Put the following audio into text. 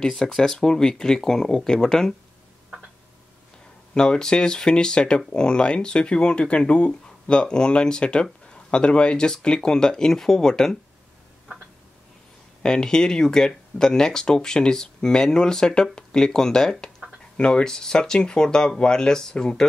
It is successful. We click on OK button. Now it says finish setup online. So if you want, you can do the online setup. Otherwise, just click on the info button, and here you get the next option is manual setup. Click on that. Now it's searching for the wireless router.